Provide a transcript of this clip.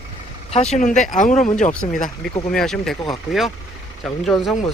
타시는데 아무런 문제 없습니다. 믿고 구매하시면 될 것 같고요. 자, 운전석.